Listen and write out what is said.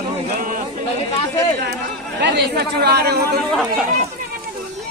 चुरा रहे हो तुम।